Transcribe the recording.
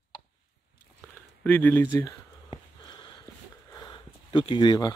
Pridi, Lizi. Tukaj greva.